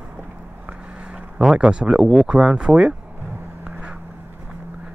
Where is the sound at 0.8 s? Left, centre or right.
Centre.